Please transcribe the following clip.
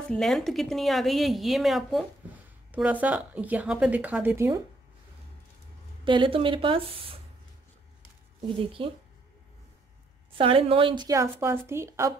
Length कितनी आ गई है ये मैं आपको थोड़ा सा यहाँ पे दिखा देती हूँ। पहले तो मेरे पास ये देखिए 9.5 इंच के आसपास थी, अब